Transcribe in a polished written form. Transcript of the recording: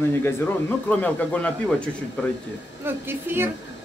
Не газированные, ну, кроме алкогольного пива, чуть-чуть пройти. Ну, кефир.